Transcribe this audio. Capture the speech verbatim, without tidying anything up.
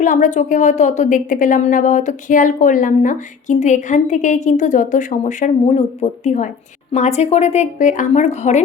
আমরা চোখে হয়তো অত দেখতে পেলাম না বা হয়তো খেয়াল করলাম না, কিন্তু এখান থেকেই কিন্তু যত সমস্যার মূল উৎপত্তি হয়। মাঝে করে দেখবে আমার ঘরে।